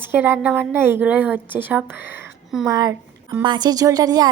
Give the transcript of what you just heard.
আজকে রান্না বান্না এইগুলোই হচ্ছে সব। আর মাছের ঝোলটা যে।